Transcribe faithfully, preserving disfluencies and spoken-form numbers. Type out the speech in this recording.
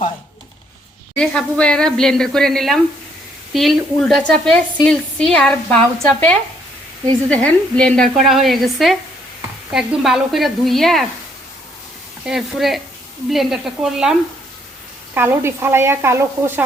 হয়। যে হাপু ভাইয়ারা, ব্লেন্ডার করে নিলাম তিল উল্টা চাপে সিলসি আর বাউ চাপে। এই যে দেখেন, ব্লেন্ডার করা হয়ে গেছে। একদম ভালো করে ধুইয়া এরপরে ব্লেন্ডারটা করলাম। কালোটি ফালাইয়া কালো খোসা।